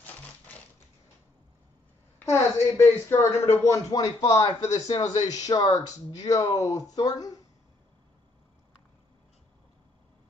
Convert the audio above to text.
Has a base card number to 125 for the San Jose Sharks, Joe Thornton.